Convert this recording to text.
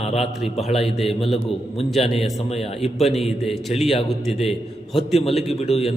ರಾತ್ರಿ ಬಹಳ ಇದೆ, ಮಲಗು. ಮುಂಜಾನೆಯ ಸಮಯ, ಇಬ್ಬನಿ ಇದೆ, ಚಳಿಯಾಗುತ್ತಿದೆ, ಹೊದ್ದಿ ಮಲಗಿಬಿಡು.